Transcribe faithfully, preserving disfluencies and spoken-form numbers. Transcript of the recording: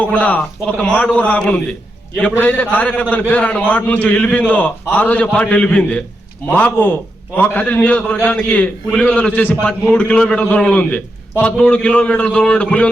కూడా ఒక మాట కూడా రాకుండా ఉంది. ఎప్పుడైతే కార్యకర్తల పేరు ఆయన మాట నుంచి వెళ్ళిపోయిందో ఆ రోజే పార్టీ వెళ్ళిపోయింది. మాకు మా కదిరి నియోజకవర్గానికి పులివెందుల వచ్చేసి పదమూడు కిలోమీటర్ల దూరంలో ఉంది. పదమూడు కిలోమీటర్ల దూరంలో పులివెందుల.